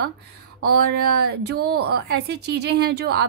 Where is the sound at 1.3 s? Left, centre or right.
Right.